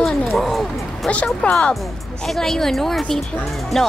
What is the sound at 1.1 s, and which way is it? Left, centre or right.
Speech, left.